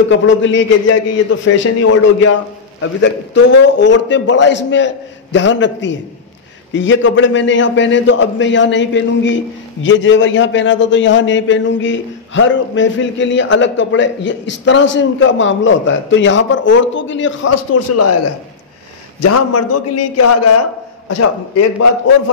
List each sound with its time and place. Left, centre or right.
0.1 s a man's voice: left
2.8 s a man's voice: left
17.5 s a man's voice: left
19.2 s a man's voice: left